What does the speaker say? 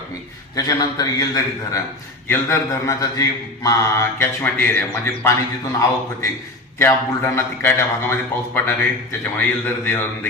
बातमी. त्याच्यानंतर येलदरी धरण. येलदरी धरणाचा जे कॅचमेंट एरिया म्हणजे पाणी जिथून आवक होते त्या बुलढाणा तिकडल्या भागामध्ये पाऊस पडणार आहे, त्याच्यामुळे येलदरी धरण.